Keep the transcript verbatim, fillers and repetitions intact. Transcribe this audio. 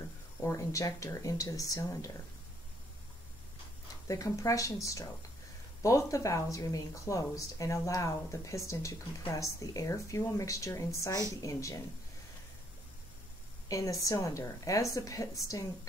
Or injector into the cylinder. The compression stroke. Both the valves remain closed and allow the piston to compress the air-fuel mixture inside the engine in the cylinder. As the piston